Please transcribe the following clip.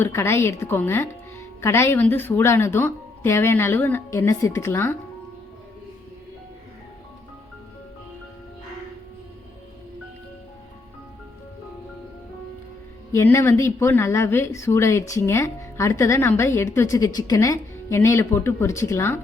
ஒரு கடாயை எடுத்துக்கோங்க. கடாயை வந்து சூடானதும் தேவையான அளவு எண்ணெய் சேர்த்துக்கலாம். எண்ணெய் வந்து இப்போது நல்லாவே சூடாயிடுச்சிங்க. அடுத்ததாக நம்ம எடுத்து வச்சுக்க சிக்கனை எண்ணெயில் போட்டு பொரிச்சிக்கலாம்.